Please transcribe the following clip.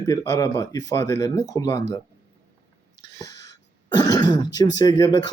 Bir araba ifadelerini kullandı. Kimseye gebe.